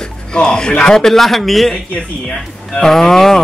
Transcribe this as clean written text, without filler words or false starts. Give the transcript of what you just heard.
ก็เวลา พอเป็นร่างนี้ ใช้เกียร์สี่ไง อ๋อ